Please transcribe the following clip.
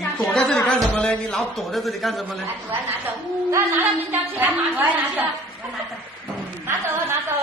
你躲在这里干什么呢？你老躲在这里干什么呢？我要拿走，来拿到明家去，我要拿走，我拿走，拿走，拿走。